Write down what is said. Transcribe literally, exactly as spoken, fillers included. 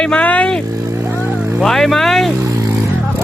ไหม ไหวไหม